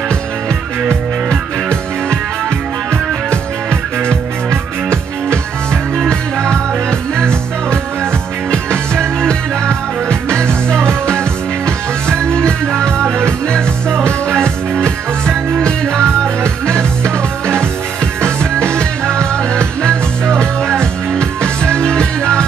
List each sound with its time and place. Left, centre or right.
1.3 s music: centre
4.1 s music: centre
6.0 s music: centre
10.0 s music: centre
10.7 s music: right
11.1 s music: centre
14.0 s music: centre
18.2 s music: centre